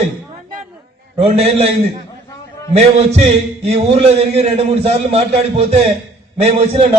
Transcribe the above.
2 ఏళ్ళు అయింది. మేము వచ్చి ఈ ఊర్లో తిరిగి 2-3 సార్లు మాట్లాడిపోతే మేము వచ్చిన.